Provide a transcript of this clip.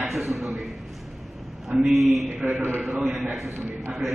Access ఉంటుంది. అన్ని ఎక్కడెక్కడ పెడతారో ఈయనకి యాక్సెస్ ఉంది అక్కడ.